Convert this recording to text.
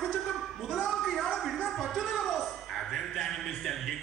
മുതലാളിക്ക് ഇയാളെ വിഴുങ്ങാൻ പറ്റുന്നില്ല ബോസ്. അതെന്താണ് മിസ്റ്റർ?